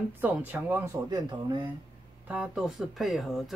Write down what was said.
这种强光手电筒呢，它都是配合这。